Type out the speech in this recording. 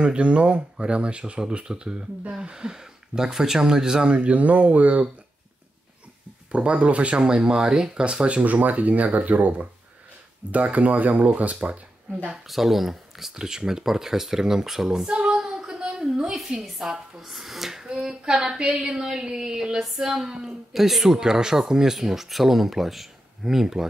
Din nou, Ariana așa s-a adus tot. Da. Dacă făceam noi designul din nou, probabil o făceam mai mare ca să facem jumate din ea garderobă. Dacă nu aveam loc în spate. Da. Salonul. Să trecem mai departe, hai să terminăm cu salonul. Salonul încă noi nu-i finisat, pot să spun. Că canapelele noi le lăsăm. E super, așa cum este, nu știu, salonul îmi place. Mie îmi place.